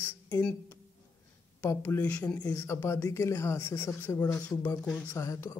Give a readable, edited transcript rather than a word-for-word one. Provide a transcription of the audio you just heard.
In population is, आबादी के लिहाज से सबसे बड़ा सूबा कौन सा है? तो।